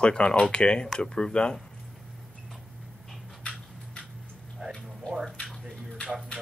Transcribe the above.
Click on OK to approve that. I know more that you were talking about.